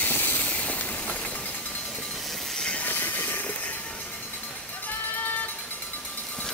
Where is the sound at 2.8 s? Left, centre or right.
Left.